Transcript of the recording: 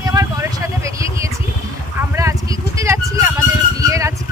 আমার বরের সাথে বেরিয়ে গিয়েছি। আমরা আজকে ঘুরতে যাচ্ছি, আমাদের বিয়ের আজকে।